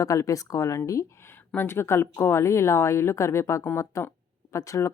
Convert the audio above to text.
కలిపేసుకోవాలండి. మంచిగా కలుపుకోవాలి. ఇలా ఆయిల్, కరివేపాకు మొత్తం పచ్చళ్ళలో.